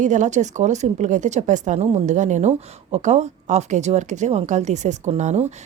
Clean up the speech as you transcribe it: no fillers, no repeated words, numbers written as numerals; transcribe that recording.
ఇది ఎలా చేసుకోవాలో సింపుల్గా అయితే చెప్పేస్తాను. ముందుగా నేను ఒక హాఫ్ కేజీ వరకు అయితే వంకాయలు తీసేసుకున్నాను.